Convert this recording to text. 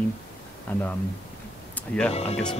And yeah, I guess